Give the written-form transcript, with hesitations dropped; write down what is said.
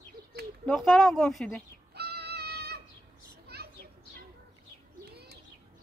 دختران گم شده.